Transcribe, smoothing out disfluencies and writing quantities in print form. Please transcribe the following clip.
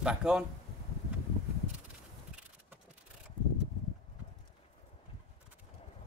Back on.